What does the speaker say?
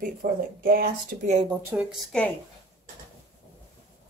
for the gas to be able to escape.